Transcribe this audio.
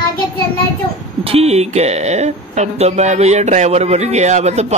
आगे चला जाऊं। ठीक है, अब तो मैं भैया ड्राइवर बन गया, मैं तो।